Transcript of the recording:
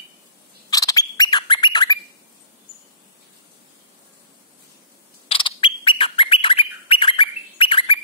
(no speech)